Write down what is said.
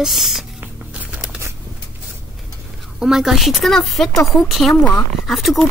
Oh my gosh, it's gonna fit the whole camera. I have to go.